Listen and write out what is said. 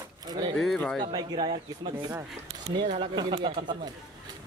अरे ए भाई। बाइक गिरा यार, किस्मत। स्नेह झाला का गिर गया किस्मत।